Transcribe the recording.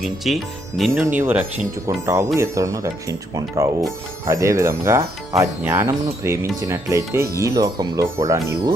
నిన్ను నీవు రక్షించుకుంటావు, ఇతరులను రక్షించుకుంటావు. అదేవిధంగా ఆ జ్ఞానమును ప్రేమించినట్లయితే ఈ లోకంలో కూడా నీవు.